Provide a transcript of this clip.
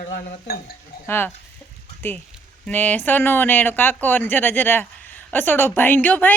હા, તે ને સોનો ને એનો કાકો ને જરા જરા અસોડો ભાંગ્યો ભાઈ.